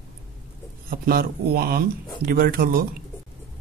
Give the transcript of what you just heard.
আপনার 1 ডিভাইড হলো।